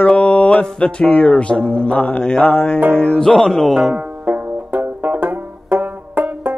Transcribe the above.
Oh, with the tears in my eyes. Oh no.